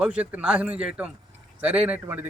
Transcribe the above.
భవిష్యత్తు నాశనం చేయటం సరైనటువంటిది.